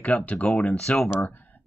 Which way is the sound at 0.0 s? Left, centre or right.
Left.